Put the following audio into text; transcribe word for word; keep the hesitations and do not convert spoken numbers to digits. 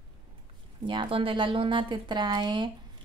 Ya, donde la luna te trae.